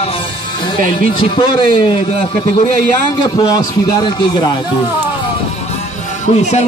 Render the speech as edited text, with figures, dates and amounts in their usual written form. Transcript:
Beh, il vincitore della categoria Young può sfidare anche i grandi. Quindi serve.